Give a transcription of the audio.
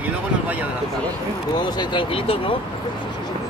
Y luego nos vaya adelantando. Vamos a ir tranquilitos, ¿no?